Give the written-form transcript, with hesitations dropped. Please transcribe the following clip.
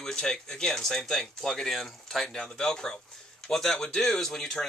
Would take, again, same thing, plug it in, tighten down the Velcro. What that would do is when you turn